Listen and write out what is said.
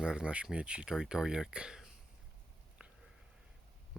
Na śmieci tojtojek.